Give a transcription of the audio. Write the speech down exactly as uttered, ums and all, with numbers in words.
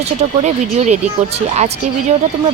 ছোট করে video ready করছি। আজকে ভিডিওটা তোমরা।